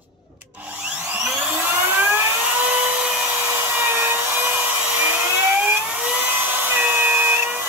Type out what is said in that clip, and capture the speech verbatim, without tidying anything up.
(no speech)